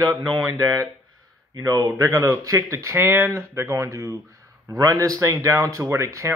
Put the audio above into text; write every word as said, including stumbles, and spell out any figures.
Up knowing that, you know, they're gonna kick the can. They're going to run this thing down to where they can't.